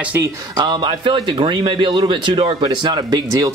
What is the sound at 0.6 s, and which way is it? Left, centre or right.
A man's voice, right.